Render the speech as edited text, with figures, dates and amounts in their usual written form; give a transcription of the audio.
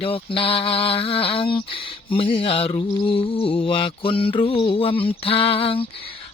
ดอกนาง เมื่อรู้ว่าคนร่วมทาง